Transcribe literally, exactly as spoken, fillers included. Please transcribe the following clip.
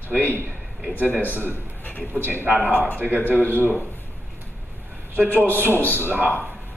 所以也真的是也不简单哈。这个这个就是，所以做素食哈。